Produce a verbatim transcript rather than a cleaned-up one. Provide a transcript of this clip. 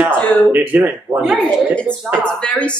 Do. You're doing wonderful. Yeah, you're doing a good job. It's, it's very.